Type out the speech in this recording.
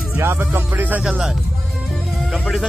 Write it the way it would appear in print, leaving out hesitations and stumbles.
यहाँ पे कंपटीशन चल रहा है, कंपटीशन।